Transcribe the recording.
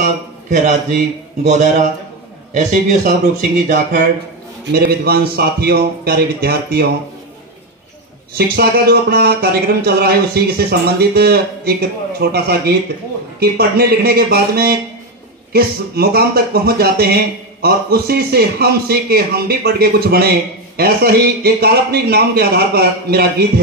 खैराज जी Godara, SABO साहब रूप सिंह जी जाखड़, मेरे विद्वान साथियों, प्यारे विद्यार्थियों, शिक्षा का जो अपना कार्यक्रम चल रहा है उसी से संबंधित एक छोटा सा गीत कि पढ़ने लिखने के बाद में किस मुकाम तक पहुंच जाते हैं और उसी से हम सीख के हम भी पढ़ के कुछ बने, ऐसा ही एक काल्पनिक नाम के आधार पर मेरा गीत है।